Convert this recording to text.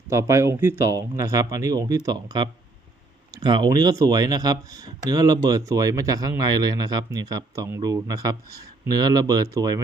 ต่อไปองค์ที่สองนะครับ อันนี้องค์ที่สองครับ องค์นี้ก็สวยนะครับ เนื้อระเบิดสวยมาจากข้างในเลยนะครับนี่ครับส่องดูนะครับ เนื้อระเบิดสวย